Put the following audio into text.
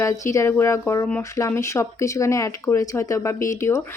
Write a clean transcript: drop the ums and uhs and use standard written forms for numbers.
জিরার গুঁড়া, গরম মশলা আমি সব কিছু এখানে অ্যাড করেছি, হয়তো বা ভিডিও।